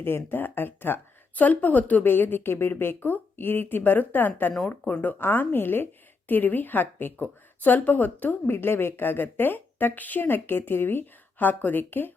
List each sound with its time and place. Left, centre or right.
0.3 s a woman's voice: left